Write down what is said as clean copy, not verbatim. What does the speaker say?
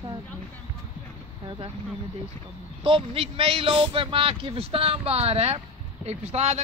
Hij had eigenlijk meer naar deze kant moeten. Tom, niet meelopen en maak je verstaanbaar, hè? Ik versta er.